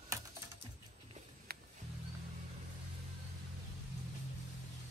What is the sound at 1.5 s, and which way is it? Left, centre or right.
Music, right.